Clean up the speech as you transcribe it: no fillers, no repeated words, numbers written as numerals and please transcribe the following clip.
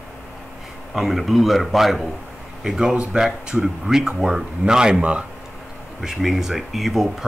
In the Blue Letter Bible, it goes back to the Greek word naima, which means an evil